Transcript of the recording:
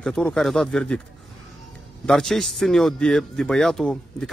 Judecătorul care a dat verdict. Dar ce țin eu de băiatul de